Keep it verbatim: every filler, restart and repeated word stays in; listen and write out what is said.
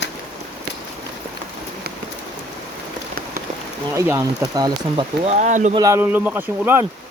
Ayan, ang tatalas ng bato. Ah, lumalalong lumakas yung ulan.